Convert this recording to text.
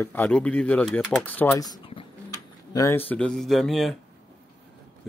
I don't believe they just get pox twice. Alright, so this is them here.